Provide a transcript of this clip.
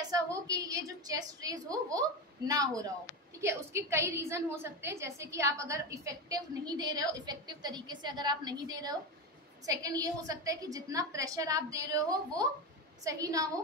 ऐसा हो कि ये जो चेस्ट रेज हो वो ना हो रहा हो, ठीक है। उसके कई रीज़न हो सकते हैं, जैसे कि आप अगर इफेक्टिव नहीं दे रहे हो, इफेक्टिव तरीके से अगर आप नहीं दे रहे हो। सेकंड ये हो सकता है कि जितना प्रेशर आप दे रहे हो वो सही ना हो।